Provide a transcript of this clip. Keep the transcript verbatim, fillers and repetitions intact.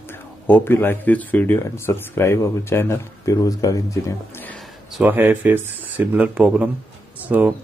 Hope you like this video and subscribe our channel Berozgar Engineer. So I have faced similar problem. So.